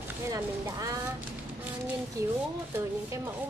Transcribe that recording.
Nên là mình đã nghiên cứu từ những cái mẫu.